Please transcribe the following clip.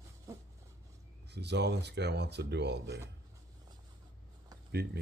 This is all this guy wants to do all day. Beat me.